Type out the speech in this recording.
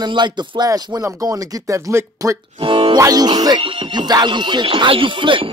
Like the Flash when I'm going to get that lick prick. Why you sick? You value shit, how you flip?